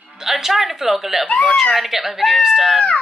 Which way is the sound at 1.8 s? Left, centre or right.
Centre.